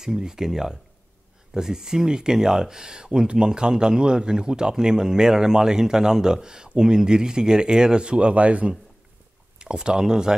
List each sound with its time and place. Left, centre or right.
0.0 s speech: centre; by 8.7 s right
9.6 s speech: right